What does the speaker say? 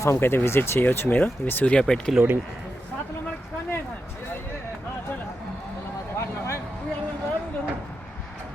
ఫామ్కి అయితే విజిట్ చేయొచ్చు మీరు. ఇవి సూర్యాపేటకి లోడింగ్.